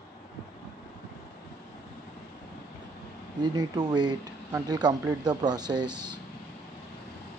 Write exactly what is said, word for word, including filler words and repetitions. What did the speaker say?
You need to wait until complete the process.